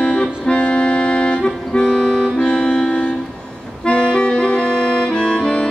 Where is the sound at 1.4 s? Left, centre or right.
Centre.